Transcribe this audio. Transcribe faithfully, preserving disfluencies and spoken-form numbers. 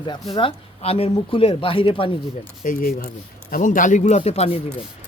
আপনারা আমের মুকুলের বাহিরে পানি দিবেন এই এইভাবে, এবং ডালিগুলোতে পানি দিবেন।